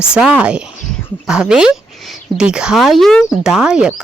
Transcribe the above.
भवे दीर्घायुदायक।